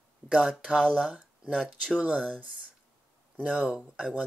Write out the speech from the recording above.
Gatala natsulvs. No, I want.